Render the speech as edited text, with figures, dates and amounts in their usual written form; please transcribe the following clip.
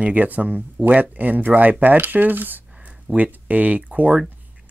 You get some wet and dry patches with a cord.